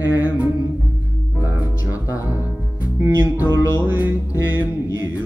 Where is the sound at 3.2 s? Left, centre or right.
Left.